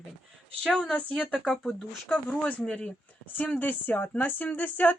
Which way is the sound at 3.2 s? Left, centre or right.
Left.